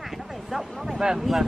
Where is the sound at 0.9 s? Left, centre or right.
Centre.